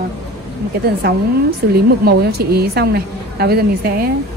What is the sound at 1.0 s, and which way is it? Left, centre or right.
A woman's voice, right.